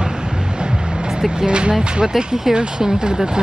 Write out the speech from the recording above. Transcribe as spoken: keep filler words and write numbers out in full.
С такими, знаете, вот таких я вообще никогда.